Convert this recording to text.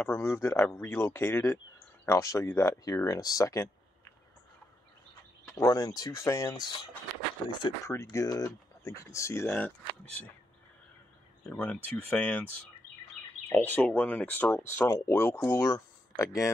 I've removed it, I've relocated it, and I'll show you that here in a second. Running two fans, they fit pretty good. I think you can see that. Let me see. They're running two fans. Also running external oil cooler. Again,